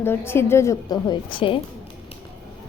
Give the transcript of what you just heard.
ছিদ্রযুক্ত হয়েছে।